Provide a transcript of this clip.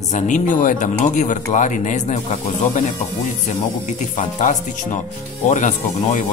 Zanimljivo je da mnogi vrtlari ne znaju kako zobene pahuljice mogu biti fantastično organsko gnojivo.